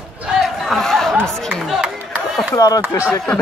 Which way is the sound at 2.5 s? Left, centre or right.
Left.